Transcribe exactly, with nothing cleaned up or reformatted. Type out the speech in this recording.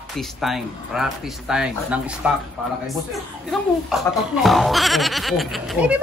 Practice time. Practice time ng stock para kay boss. Eh, tingnan mo, katat na. Oh, oh, oh.